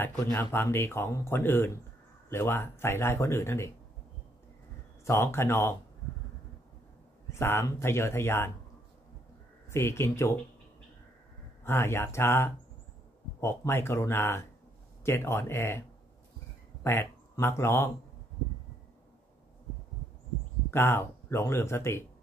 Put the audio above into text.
คุณงามความดีของคนอื่น หรือว่าใส่ร้ายคนอื่นนั่นเอง 2. ขนอง 3. ทะเยอทะยาน 4. กินจุ 5. หยาบช้า 6. ไม่กรุณา 7. อ่อนแอ 8. มักร้อง 9. หลงลืมสติ